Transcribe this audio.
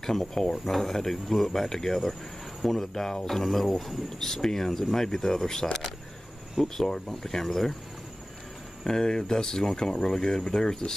Come apart. I had to glue it back together. One of the dials in the middle spins. It may be the other side. Oops, sorry, bumped the camera there. Hey, the dust is going to come up really good, but there's the